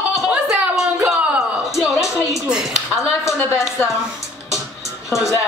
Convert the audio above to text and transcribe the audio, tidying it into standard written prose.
What's that one called? Yo, that's how you do it. I learned from the best though. Who's that?